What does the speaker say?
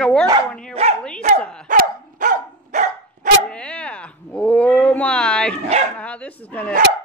A war going here with Lisa. Yeah. Oh my. I don't know how this is gonna.